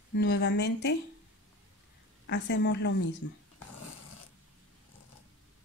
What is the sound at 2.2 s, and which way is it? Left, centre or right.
Speech, left.